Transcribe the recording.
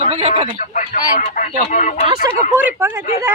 बघ एखादं. असं का पोरी बघा.